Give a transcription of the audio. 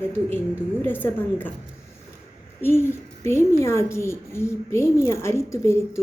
ಎಂದು ರಸಭಂಗ. ಈ ಪ್ರೇಮಿಯಾಗಿ ಈ ಪ್ರೇಮಿಯ ಅರಿತು ಬೆರೆತು.